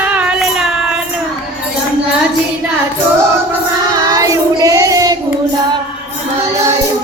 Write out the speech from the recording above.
લાલ લાલ. જમનાજીના ચોકમાં ઉડે રે ગુલાલ. મારા.